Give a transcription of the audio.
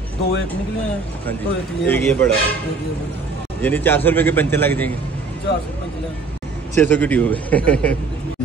दो एक निकले हैं। हाँ जी। तो एक ये बड़ा, एक ये बड़ा, यानी 400 रुपये के पंचर लग जाएंगे। 400 पंचर, 600 की ट्यूब है।